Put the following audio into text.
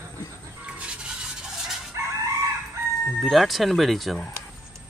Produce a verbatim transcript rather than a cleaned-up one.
বিরাট Saint বেরিয়েছে।